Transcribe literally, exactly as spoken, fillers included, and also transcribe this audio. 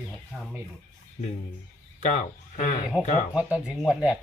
หกห้าไม่หลุด หนึ่งเก้าห้า หกหก เก้า เพราะตอนถึงงวดแรก